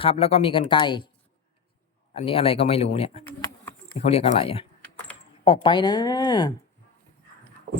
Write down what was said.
ครับ แล้วก็มีกรรไกร อันนี้อะไรก็ไม่รู้เนี่ย เขาเรียกอะไรอ่ะ ออกไปนะ